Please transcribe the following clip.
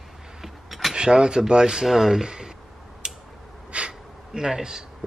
Shout out to Bison. Nice.